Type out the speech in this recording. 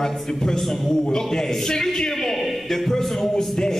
The person who were dead. Donc, celui qui est mort, The person who was dead.